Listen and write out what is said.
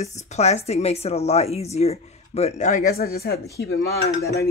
This is plastic, makes it a lot easier. But I guess I just have to keep in mind that I